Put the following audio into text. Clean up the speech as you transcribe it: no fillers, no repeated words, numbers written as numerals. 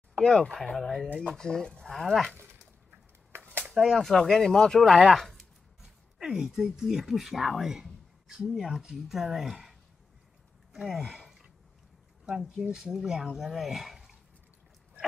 又跑来了一只，好了，再用手给你摸出来了。哎，这只也不小哎，10两级的嘞，哎，半斤10两的嘞。